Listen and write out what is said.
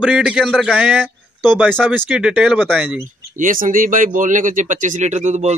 Breed के अंदर गाय हैं, तो भाई साहब इसकी डिटेल बताएं जी। ये संदीप भाई बोलने को 25 लीटर दूध बोल।